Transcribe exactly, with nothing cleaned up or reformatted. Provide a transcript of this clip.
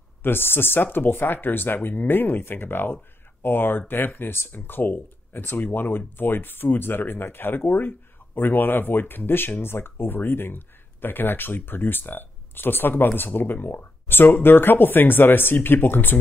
The susceptible factors that we mainly think about are dampness and cold. And so we want to avoid foods that are in that category, or we want to avoid conditions like overeating that can actually produce that. So let's talk about this a little bit more. So there are a couple things that I see people consuming.